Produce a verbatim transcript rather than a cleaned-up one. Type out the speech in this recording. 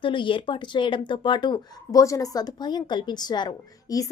ఏర్పాటు చేయడంతో పాటు భోజన సదుపాయం కల్పించారు. ఈ.